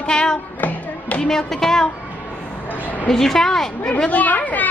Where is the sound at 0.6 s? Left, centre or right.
Left.